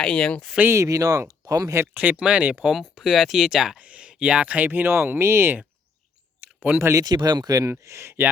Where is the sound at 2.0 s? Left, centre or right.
Right.